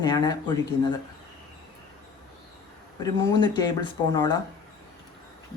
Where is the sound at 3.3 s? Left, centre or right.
Centre.